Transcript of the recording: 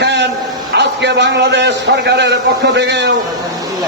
আজকে বাংলাদেশ সরকারের পক্ষ থেকেও।